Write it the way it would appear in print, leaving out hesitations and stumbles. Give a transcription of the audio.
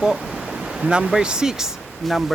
Po, number 6, number